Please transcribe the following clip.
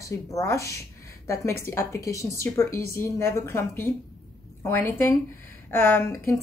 Brush that makes the application super easy, never clumpy or anything.